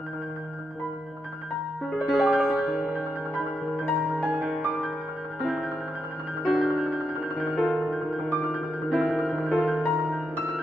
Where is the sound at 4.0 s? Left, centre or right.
Right.